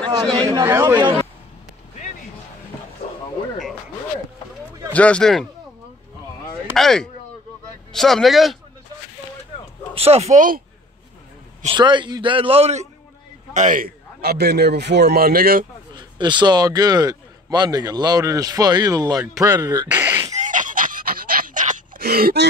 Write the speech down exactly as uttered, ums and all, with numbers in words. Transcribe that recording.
Justin. Hey. What's up, nigga? What's up, fool? You straight? You that loaded? Hey, I've been there before, my nigga. It's all good. My nigga loaded as fuck. He look like Predator.